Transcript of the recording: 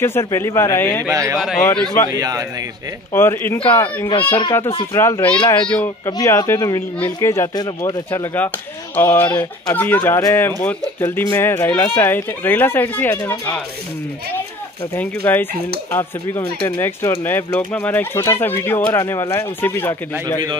Sir पहली बार आए हैं और एक बार और इनका सर का तो ससुराल रैला है, जो कभी आते हैं तो मिल के जाते हैं, तो बहुत अच्छा लगा। और अभी ये जा रहे हैं, बहुत जल्दी में है, रैला से आए थे, रैला साइड से आए थे ना। तो thank you guys, आप सभी को मिलते हैं नेक्स्ट और नए ब्लॉग में। हमारा एक छोटा सा वीडियो और आने वाला है, उसे भी जाके देखिए।